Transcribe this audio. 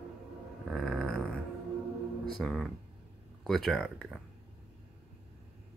And some glitch out again.